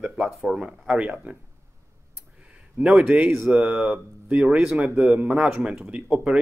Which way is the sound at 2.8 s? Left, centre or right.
Centre.